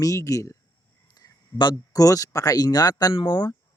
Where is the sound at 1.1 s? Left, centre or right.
Left.